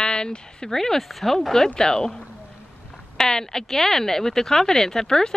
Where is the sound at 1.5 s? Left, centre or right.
Left.